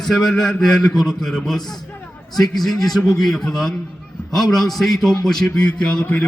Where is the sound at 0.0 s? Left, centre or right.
Centre.